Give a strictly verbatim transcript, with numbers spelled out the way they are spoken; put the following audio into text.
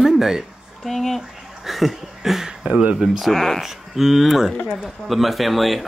Midnight. Dang it. I love him so much. Mwah. Love my family.